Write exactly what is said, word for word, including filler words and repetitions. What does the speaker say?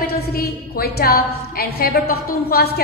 Capital city Quetta and Khyber Pakhtunkhwa's.